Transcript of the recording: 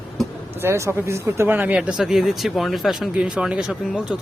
তো চাইলে শপে ভিজিট করতে পারেন, আমি অ্যাড্রেসটা দিয়ে দিচ্ছি, Bornil fashion, green Swarnika shopping mall, চতুর্থ।